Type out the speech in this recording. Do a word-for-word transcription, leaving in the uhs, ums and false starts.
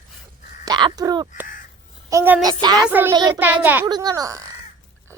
Tape root. எங்க miss தான் சொல்லி கொடுத்தாங்க. பிடுங்கணும்.